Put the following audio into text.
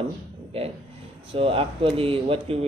Okay, so actually what you